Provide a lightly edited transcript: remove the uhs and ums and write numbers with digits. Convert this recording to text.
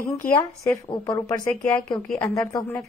नहीं किया, सिर्फ ऊपर ऊपर से किया है, क्योंकि अंदर तो हमने।